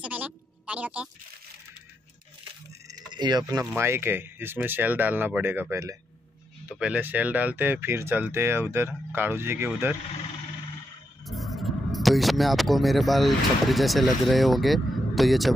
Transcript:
से पहले गाड़ी रोक के। ये अपना माइक है, इसमें सेल डालना पड़ेगा पहले। तो पहले सेल डालते हैं, फिर चलते हैं उधर कालू जी के उधर। तो इसमें आपको मेरे बाल छपरी जैसे लग रहे होंगे, तो ये।